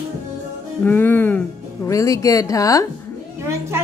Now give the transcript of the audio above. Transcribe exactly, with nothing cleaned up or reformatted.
Mmm, really good, huh?